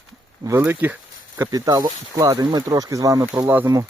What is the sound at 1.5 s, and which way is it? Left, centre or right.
Speech, right.